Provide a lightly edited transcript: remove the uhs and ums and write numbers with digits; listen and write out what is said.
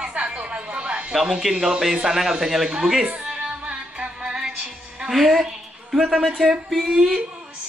Gak mungkin kalau penyanyi sana nggak bisa nyanyi lagu Bugis. Duet sama Cepi.